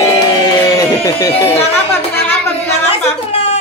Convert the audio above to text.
Bilang apa? Bilang apa? Bilang apa?